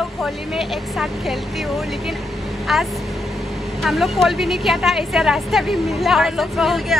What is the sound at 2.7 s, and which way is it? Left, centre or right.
Speech, centre.